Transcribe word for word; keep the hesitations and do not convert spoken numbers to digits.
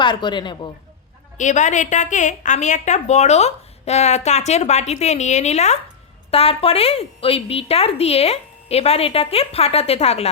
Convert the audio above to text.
বার করে নেব। এবার এটাকে আমি একটা বড় কাঁচের বাটিতে নিয়ে নিলাম। তারপরে ওই বিটার দিয়ে এবার এটাকে ফাটাতে থাকলাম।